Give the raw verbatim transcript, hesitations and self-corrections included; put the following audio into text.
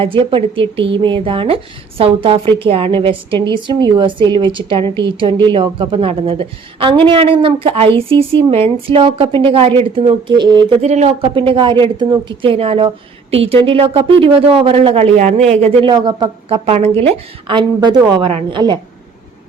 പരാജയപ്പെടുത്തിയ ടീം ഏതാണ്? South ആഫ്രിക്കയാണ്. West ഇൻഡീസിലും U S എയിലും വെച്ചിട്ടാണ് ടി ട്വന്റി ലോകകപ്പ് നടന്നത്. അങ്ങനെയാണെങ്കിൽ നമുക്ക് I C C men's ലോകകപ്പിന്റെ കാര്യം എടുത്ത് നോക്കി, ഏകദിന ലോകകപ്പിന്റെ കാര്യം എടുത്ത് നോക്കിക്കഴിഞ്ഞാലോ, ടി ട്വന്റി ലോകകപ്പ് ഇരുപത് ഓവറുള്ള കളിയാണ്. ഏകദിന ലോകകപ്പ് കപ്പാണെങ്കിൽ അൻപത് ഓവറാണ്, അല്ലേ?